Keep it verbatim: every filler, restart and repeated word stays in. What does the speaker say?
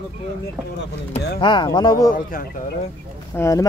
Polniy qora qilingan. Ha, mana bu Alkantara. Nima?